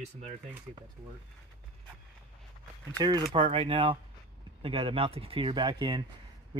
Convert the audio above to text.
Do some other things to get that to work. Interior's apart right now. I got to mount the computer back in.